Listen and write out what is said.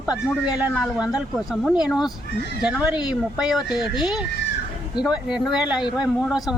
13,400 కోసము నేను జనవరి 30వ తేదీ 2023 సంవత్సరం.